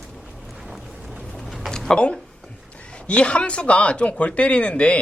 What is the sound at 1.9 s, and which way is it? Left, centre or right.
Speech, left.